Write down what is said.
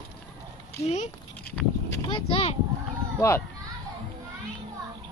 Hmm? What's that? What?